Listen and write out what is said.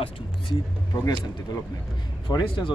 To see progress and development. For instance,